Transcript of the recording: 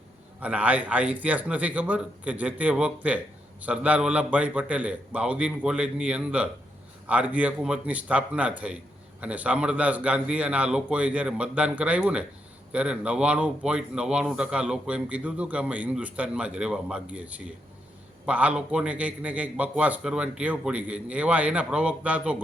અને આ ઇતિહાસ નથી ખબર કે જે તે વખતે સરદાર વલ્લભભાઈ પટેલે બહાઉદ્દીન કોલેજની અંદર આરજી હકુમતની સ્થાપના થઈ અને શામળદાસ ગાંધી અને આ લોકોએ જ્યારે મતદાન કરાવ્યું ને ત્યારે 99.99% લોકો એમ કીધું હતું કે અમે હિન્દુસ્તાનમાં જ રહેવા માગીએ છીએ. પણ આ લોકોને કંઈક ને કંઈક બકવાસ કરવાની ટેવ પડી ગઈ. એવા એના પ્રવક્તા તો.